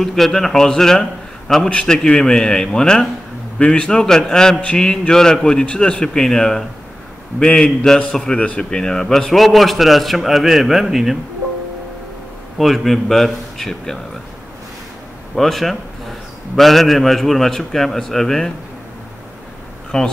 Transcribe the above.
Diketin hazir e, hemû tiştekî wê me heye. Mane pêwîst naket em çîn carek dî çi dest pê bikeyne ve? Bên dest sıfırê dest pê bikeyne ve. Bes wa baştir ez çim evê bemrînim paş bên ber çê bikem eve. Baş e? Ber hindê mecbûr me çi bikem ez evê.